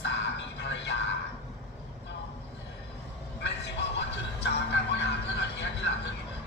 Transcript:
สามีภรรยา แม่นสิว่าว่าถึงจากันว่าหาเธอกับเฮียที่หลังเธอ